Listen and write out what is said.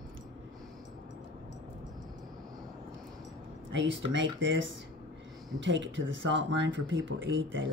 I used to make this and take it to the salt mine for people to eat. They